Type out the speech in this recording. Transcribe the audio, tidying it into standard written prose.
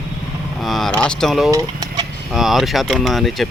రాష్ట్రంలో 6% ఉందని చెప్పి.